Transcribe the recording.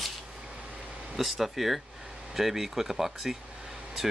This stuff here, JB Quick Epoxy, to